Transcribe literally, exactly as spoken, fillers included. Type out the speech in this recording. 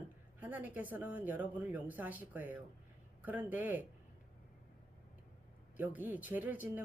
하나님께서는 여러분을 용서하실 거예요. 그런데 여기 죄를 짓는